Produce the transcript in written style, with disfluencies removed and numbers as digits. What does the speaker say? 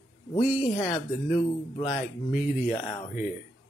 We have the new black media out here.